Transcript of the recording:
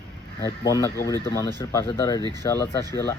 এক বন্যা কবলিত মানুষের পাশে দাঁড়ায় রিক্সাওয়ালা, চাষিওয়ালা।